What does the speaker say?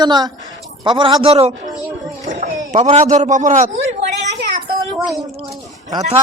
না, পাপার হাত ধরো, পাপার হাত ধরো, পাপার হাত। হ্যাঁ।